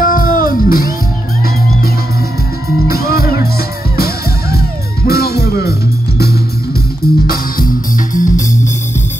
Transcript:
Thanks. We're not with it.